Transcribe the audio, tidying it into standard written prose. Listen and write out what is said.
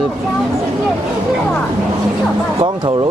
光头佬。